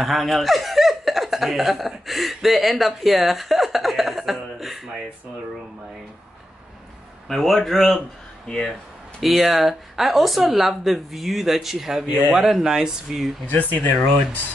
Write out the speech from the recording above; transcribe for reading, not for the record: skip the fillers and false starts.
Hang out. Yeah. They end up here. Yeah, so this is my small room, my wardrobe. Yeah. Yeah. I also love the view that you have here. Yeah. What a nice view. You just see the road.